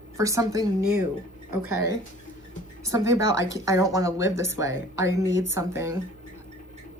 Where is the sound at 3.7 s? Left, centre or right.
Centre.